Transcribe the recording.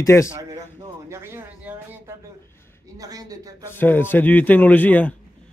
Vitesse. Non, il n'y a rien, il n'y a rien, il n'y a rien de table. C'est du technologie, hein.